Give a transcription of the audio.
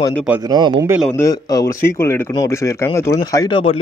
வந்து பார்த்தீங்கன்னா மும்பையில் வந்து ஒரு சீக்வல் எடுக்கணும் அப்படின்னு சொல்லியிருக்காங்க. அது தொடர்ந்து ஹைதராபாத்லேயும்.